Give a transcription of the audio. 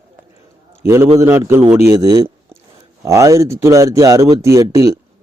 70 நாட்கள் ஓடியது. 1968இல்.